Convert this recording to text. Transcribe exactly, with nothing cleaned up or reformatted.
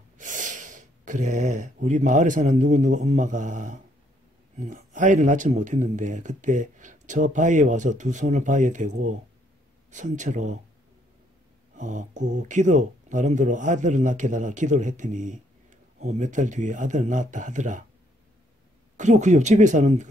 그래, 우리 마을에 사는 누구누구 엄마가 음, 아이를 낳지 못했는데 그때 저 바위에 와서 두 손을 바위에 대고 선체로 어, 그 기도 나름대로 아들을 낳게 해달라 기도를 했더니 어, 몇 달 뒤에 아들을 낳았다 하더라. 그리고 그 옆집에 사는.